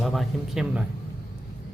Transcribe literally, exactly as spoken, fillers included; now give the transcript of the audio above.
ระบายเข้มๆหน่อย